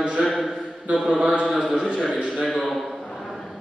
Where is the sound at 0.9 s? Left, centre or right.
Right.